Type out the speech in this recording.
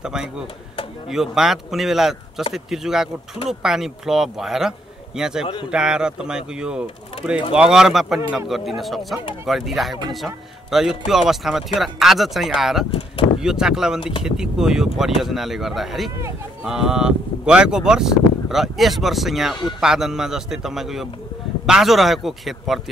तपाईँको यो बाँध कुनै बेला जस्तै त्रिजुगाको ठुलो पानी फ्लो भएर यहाँ चाहिँ फुटाएर तपाईँको यो पुरै बगरमा परिणत गरिदिन सक्छ, गरिदिइराखेको पनि छ र यो त्यो अवस्थामा थियो। र आज चाहिँ आएर यो चाक्लाबन्दी खेतीको यो परियोजनाले गर्दाखेरि गएको वर्ष र यस वर्ष यहाँ उत्पादनमा जस्तै तपाईँको यो बाँझो रहेको खेतप्रति।